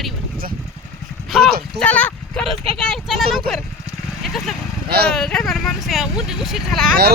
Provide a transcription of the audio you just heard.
जा. हो, उतर, तू. चला, खरंच का काय? चला लवकर. हे कसलं काय म्हणा माणूस आहे, उशीर झाला.